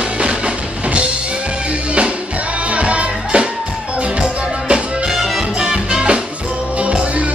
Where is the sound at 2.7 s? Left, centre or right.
Right.